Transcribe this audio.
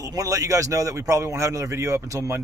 I want to let you guys know that we probably won't have another video up until Monday.